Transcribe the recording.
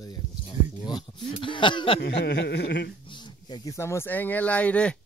Que aquí estamos en el aire.